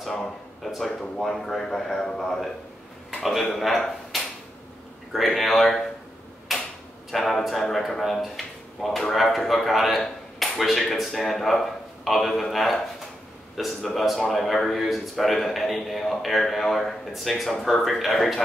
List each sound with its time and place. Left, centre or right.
0.0 s speech: centre
6.5 s a sound: centre
7.1 s speech: centre